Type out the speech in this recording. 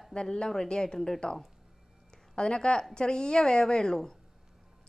ഇതെല്ലാം റെഡി ആയിട്ടുണ്ട് കേട്ടോ. അതിനൊക്കെ ചെറിയ വേവേ ഉള്ളൂ.